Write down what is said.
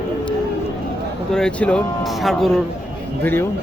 বন্ধুরা, এই ছিল ষাঁড় গরুর ভিডিও।